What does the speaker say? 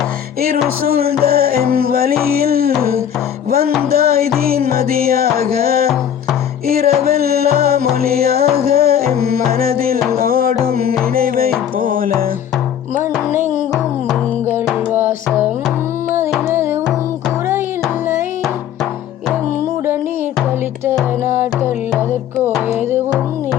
இருள் சூழ்ந்த எம் வழியில் வந்தாய் தீன் மதியாக, இரவெல்லாம் ஒளியாக எம் மனதில் ஓடும் நினைவை போல. மண்ணெங்கும் உங்கள் வாசம், அதில் எதுவும் குறையில்லை. எம்முடன் நீர் கழித்த நாட்கள் அதற்கோ எதுவும்.